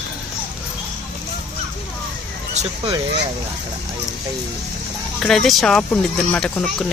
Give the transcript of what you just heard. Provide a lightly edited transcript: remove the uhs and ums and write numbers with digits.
చెప్పవే, అది అక్కడ అవి ఉంటాయి. ఇక్కడైతే షాప్ ఉండిద్ది అనమాట కొనుక్కునే.